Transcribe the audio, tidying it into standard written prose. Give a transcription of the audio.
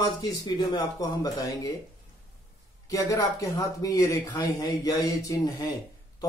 आज की इस वीडियो में आपको हम बताएंगे कि अगर आपके हाथ में ये रेखाएं हैं या ये चिन्ह हैं तो।